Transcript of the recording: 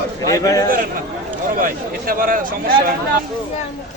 ভাই, এটা আবার সমস্যা।